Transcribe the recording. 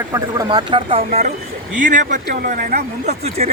కూడా మాట్లాడుతూ ఉన్నారు. ఈ నేపథ్యంలోనైనా ముందస్తు చర్య.